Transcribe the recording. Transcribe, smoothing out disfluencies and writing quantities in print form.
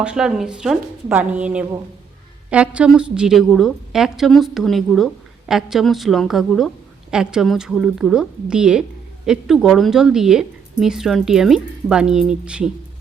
মশলার মিশ্রণ বানিয়ে নেব। 1 চামচ জিরে গুঁড়ো, 1 চামচ ধনে গুঁড়ো, 1 চামচ লঙ্কা গুঁড়ো, 1 চামচ হলুদ গুঁড়ো দিয়ে একটু গরম জল দিয়ে মিশ্রণটি আমি বানিয়ে নিচ্ছি।